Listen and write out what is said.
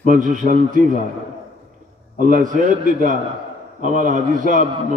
মানষে শান্তি পায়। আল্লায় সেহত দিতা। আমার হাজি সাব,